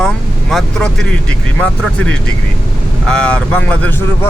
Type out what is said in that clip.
মাত্র 30 ডিগ্রি, মাত্র 30 ডিগ্রি। আর বাংলাদেশের উপর।